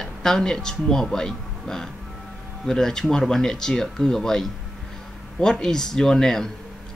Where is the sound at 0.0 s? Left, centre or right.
Centre.